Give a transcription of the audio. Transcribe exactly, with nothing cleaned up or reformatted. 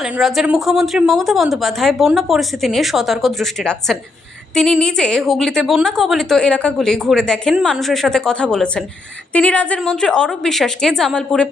বলেন, রাজ্যের মুখ্যমন্ত্রী মমতা বন্দ্যোপাধ্যায় বন্যা পরিস্থিতি নিয়ে সতর্ক দৃষ্টি রাখছেন। তিনি নিজে হুগলিতে বন্যা কবলিত এলাকাগুলি ঘুরে দেখেন, মানুষের সাথে কথা বলেছেন। তিনি রাজ্যের মন্ত্রী অরূপ বিশ্বাসকে জামালপুরে।